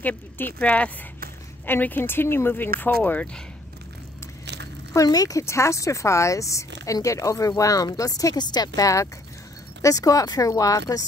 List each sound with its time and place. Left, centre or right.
0.0 s speech: left
5.0 s speech: left
5.4 s speech: left